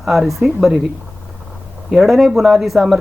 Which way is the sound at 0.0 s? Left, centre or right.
Centre.